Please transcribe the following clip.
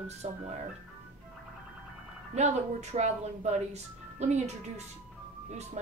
Somewhere. Now that we're traveling buddies, let me introduce my